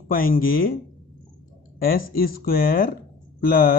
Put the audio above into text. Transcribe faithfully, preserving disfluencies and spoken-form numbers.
पाएंगे S square plus.